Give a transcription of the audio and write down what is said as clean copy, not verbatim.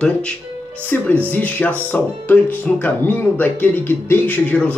Sempre existe assaltantes no caminho daquele que deixa Jerusalém.